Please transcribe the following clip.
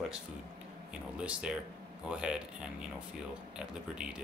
Flexfood, you know, list there. Go ahead and, you know, feel at liberty to